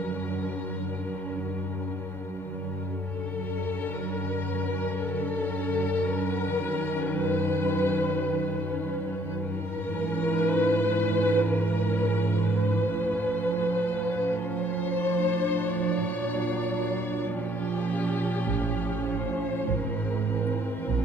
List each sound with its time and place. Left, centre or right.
5.4 s music: left
10.1 s music: left